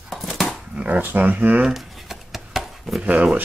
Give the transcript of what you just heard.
And also in here, we have what